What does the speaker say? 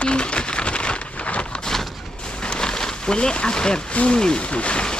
Huele a perfume, mi gente.